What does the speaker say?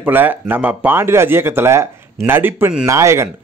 நம்ம பாண்டிராஜ் இயக்கத்தில் நடிப்பின் நாயகன்.